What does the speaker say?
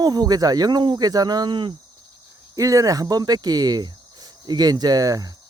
후계자, 영농후계자는 1년에 한 번 뺏기 이게 이제.